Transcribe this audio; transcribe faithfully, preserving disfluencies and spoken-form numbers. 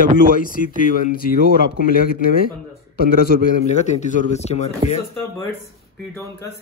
W I C three one zero और आपको मिलेगा कितने में? पंद्रह सौ रुपये के अंदर मिलेगा, तैंतीस सौ रुपये इसकी M R P है। सस्ता बर्ड्स पीटोन का।